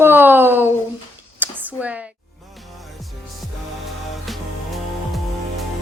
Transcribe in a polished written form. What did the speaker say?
Wow! Swag.